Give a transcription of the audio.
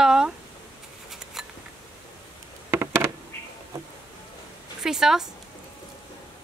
Fish sauce.